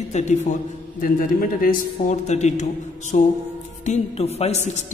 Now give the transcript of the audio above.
34, then the remainder is 432. So 15 to 560.